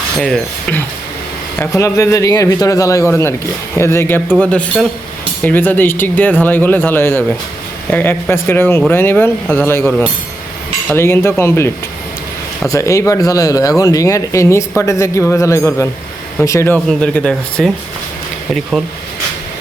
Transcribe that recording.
এই যে এখন আপনি যে রিংয়ের ভিতরে ঝালাই করেন আর কি, এই যে গ্যাপটুকু দেখছেন, এর ভিতরে স্টিক দিয়ে ঝালাই করলে ঝালাই হয়ে যাবে। এক প্যাচকে এরকম ঘুরাই নেবেন আর ঝালাই করবেন, তাহলেই কিন্তু কমপ্লিট। আচ্ছা, এই পার্ট ঝালাই হলো। এখন রিংয়ের এই নিচ পার্টে যে কীভাবে ঝালাই করবেন আমি সেটাও আপনাদেরকে দেখাচ্ছি। এটি খোল।